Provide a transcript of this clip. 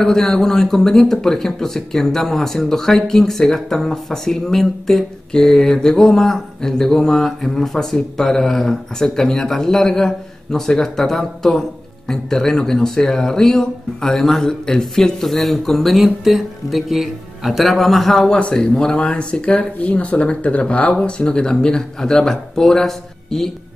Tiene algunos inconvenientes, por ejemplo, si es que andamos haciendo hiking, se gastan más fácilmente que de goma. El de goma es más fácil para hacer caminatas largas, no se gasta tanto en terreno que no sea río. Además, el fieltro tiene el inconveniente de que atrapa más agua, se demora más en secar y no solamente atrapa agua, sino que también atrapa esporas y